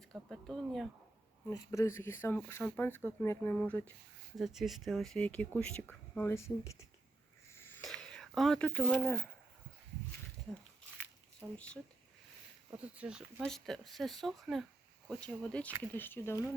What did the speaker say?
Петунія. Ось бризги шампанського ніяк не можуть зацвісти. Ось який кущик малесенький такий. А тут у мене це самшит. А тут же ж, бачите, все сохне, хоче водички, дощу давно.